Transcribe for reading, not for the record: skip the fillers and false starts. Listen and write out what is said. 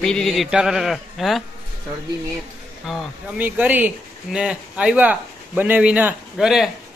પી દીધી ટર હે. શરદી ને. હા, જમી કરી ને આવ્યા બંને વિના ઘરે.